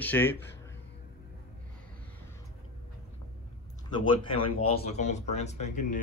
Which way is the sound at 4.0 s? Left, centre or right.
Centre.